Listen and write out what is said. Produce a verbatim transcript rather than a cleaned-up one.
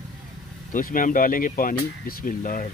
तो इसमें हम डालेंगे पानी। बिस्मिल्लाह।